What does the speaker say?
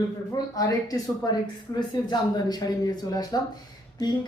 People, আর একটি super exclusive Jamdani sari নিয়ে চলে আসলাম। পিঙ্ক।